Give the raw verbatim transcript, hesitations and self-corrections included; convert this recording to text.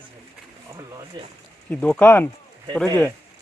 কি দোকান করেছে?